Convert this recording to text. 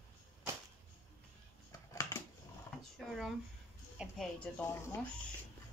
Açıyorum. Epeyce dolmuş.